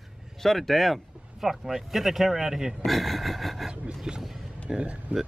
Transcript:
Shut it down. Fuck, mate. Get the camera out of here. Yeah.